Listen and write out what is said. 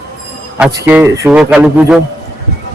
আজকে শুভ কালী পুজো।